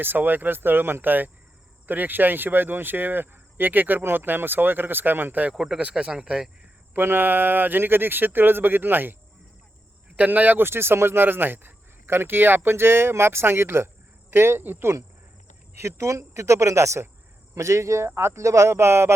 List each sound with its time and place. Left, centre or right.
0.0 s speech: right
5.5 s speech: centre
6.9 s speech: right
10.2 s speech: right
10.7 s speech: right
15.8 s speech: right
17.5 s speech: right